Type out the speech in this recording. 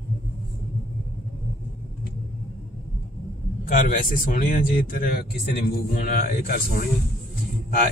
گھر ویسے سوہنے آ، جے ایدھر کسے نے موو ہونا، ایہہ گھر سوہنے آ۔